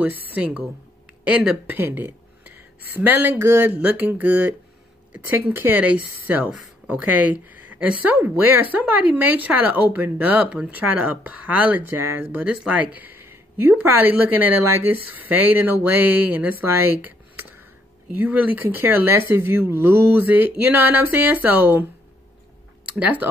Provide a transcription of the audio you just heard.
Is single, independent, smelling good, looking good, taking care of theyself, okay? And somewhere, somebody may try to open up and try to apologize, but it's like, you probably looking at it like it's fading away, and it's like, you really can care less if you lose it. You know what I'm saying? So that's the